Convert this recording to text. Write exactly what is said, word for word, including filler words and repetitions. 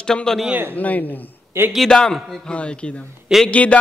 System तो नहीं है? नहीं नहीं, एक ही दाम। हाँ, एक ही दाम। एक ही दाम।